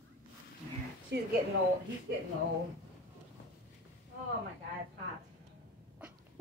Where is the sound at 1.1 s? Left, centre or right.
Right.